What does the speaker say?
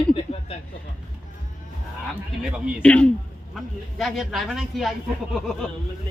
สามกินได้บักมี่สาม มันยาเฮ็ดหลายมันนั่งเคลียร์อยู่